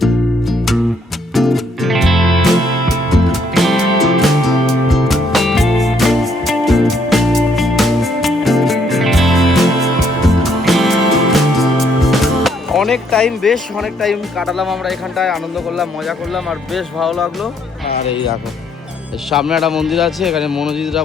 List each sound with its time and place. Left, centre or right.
0.0 s music: centre
17.9 s speech: centre
19.3 s speech: centre